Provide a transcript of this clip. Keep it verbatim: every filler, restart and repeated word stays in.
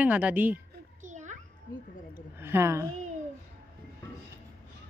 दादी। हाँ।